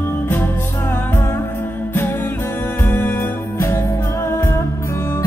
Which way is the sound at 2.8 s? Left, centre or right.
Left.